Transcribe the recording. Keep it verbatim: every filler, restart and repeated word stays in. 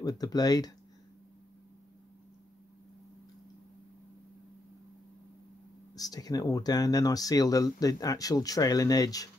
With the blade, sticking it all down. Then I seal the, the actual trailing edge.